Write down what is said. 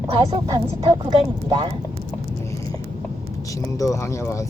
과속 방지턱 구간입니다. 네, 진도항에 와서.